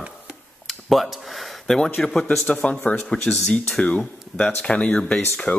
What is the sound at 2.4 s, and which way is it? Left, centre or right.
Speech, left.